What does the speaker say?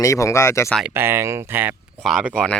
นี้ผมก็จะใส่แปลงแถบขวาไปก่อนนะ